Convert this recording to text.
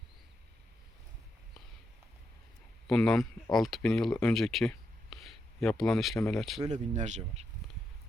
Bundan 6000 yıl önceki yapılan işlemeler. Böyle binlerce var.